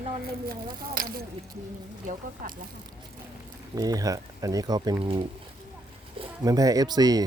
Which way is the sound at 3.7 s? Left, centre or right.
Centre.